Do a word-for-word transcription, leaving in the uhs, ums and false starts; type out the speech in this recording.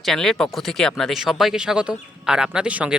চ্যানেলের পক্ষ থেকে আপনাদের সবাইকে স্বাগত। আর আপনাদের সঙ্গে।